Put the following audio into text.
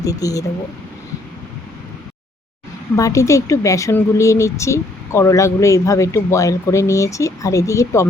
দিয়ে দেবো। বাটিতে একটু বেসন গুলিয়ে নিচ্ছি। করলাগুলো এইভাবে একটু বয়েল করে নিয়েছি। আর এদিকে।